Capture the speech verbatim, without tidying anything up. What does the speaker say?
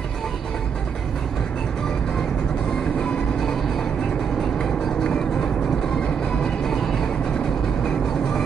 (no speech)